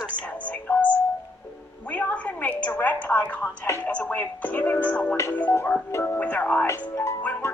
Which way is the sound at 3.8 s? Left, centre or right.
Centre.